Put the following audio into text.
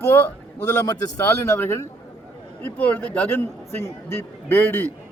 இப்போ முதலமைச்சர் ஸ்டாலின் அவர்கள் இப்பொழுது ககன் சிங் தீப் பேடி.